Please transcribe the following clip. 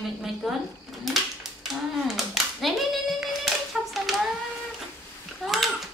មិនកូននេះនេះនេះនេះនេះឈប់សិនណា។